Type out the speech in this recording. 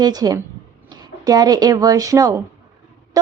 છે. ત્યારે એ વૈષ્ણવ.